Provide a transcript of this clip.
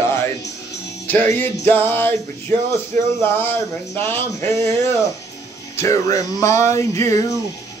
Died till you died, but you're still alive, and I'm here to remind you.